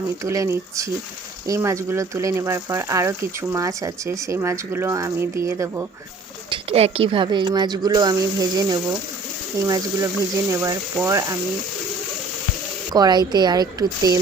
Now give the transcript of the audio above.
আমি তুলে নিচ্ছি। এই মাছগুলো তুলে নেবার পর আরও কিছু মাছ আছে, সেই মাছগুলো আমি দিয়ে দেব। ঠিক একইভাবে এই মাছগুলো আমি ভেজে নেব। এই মাছগুলো ভেজে নেবার পর আমি কড়াইতে আরেকটু তেল।